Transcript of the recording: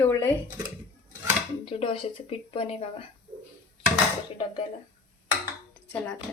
ठेवलंय. ते डोश्याचं पीठ पण आहे बघा चिवडीसाठी डब्याला. चला आता.